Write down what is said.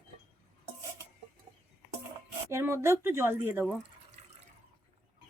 এর মধ্যেও একটু জল দিয়ে দেবো।